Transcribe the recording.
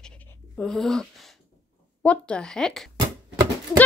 What the heck?